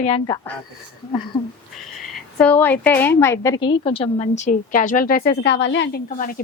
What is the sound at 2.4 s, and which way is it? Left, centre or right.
A woman's voice, centre.